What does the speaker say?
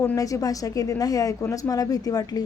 फोडण्याची भाषा केली ना, हे ऐकूनच मला भीती वाटली.